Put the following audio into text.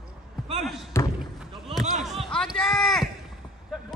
Bounce! Andy!